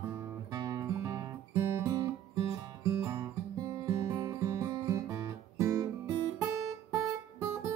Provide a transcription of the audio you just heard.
(no speech)